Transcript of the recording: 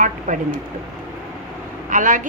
పడినట్టు. అలాగే.